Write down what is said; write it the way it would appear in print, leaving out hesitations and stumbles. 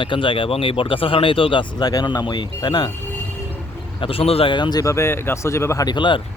একখান জায়গা, এবং এই বটগাছর হারণে তো গাছ জায়গার নাম ওই, তাই না? এত সুন্দর জায়গাগান যেভাবে গাছ যেভাবে হাডি ফেলার।